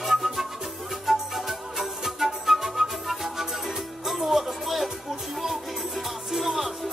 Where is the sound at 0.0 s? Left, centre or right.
Centre.